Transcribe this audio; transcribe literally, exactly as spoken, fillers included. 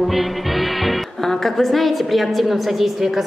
Как вы знаете, при активном содействии.